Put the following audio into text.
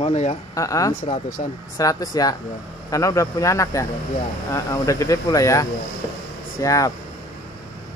Mana ya? Ini 100-an. 100 ya. Ya. Karena udah punya anak ya? Ya. Udah gede pula ya. Ya. Siap.